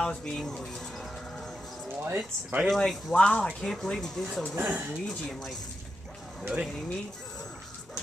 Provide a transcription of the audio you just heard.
I was being Luigi. What? They're like, wow, I can't believe you did so good with Luigi. I'm like, Really? Kidding me?